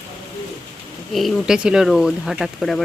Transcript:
এই উঠেছিল রোদ, হঠাৎ করে আবার।